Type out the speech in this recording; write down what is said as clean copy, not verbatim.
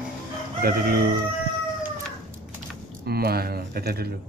Dadah dulu. Dadah dulu.